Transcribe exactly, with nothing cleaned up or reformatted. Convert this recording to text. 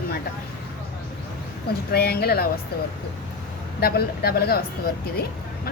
అనమాట. కొంచెం ట్రయాంగిల్ ఇలా వస్తుంది వర్క్, డబల్ డబల్గా వస్తుంది వర్క్ ఇది.